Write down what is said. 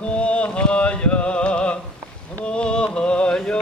Многая, многая.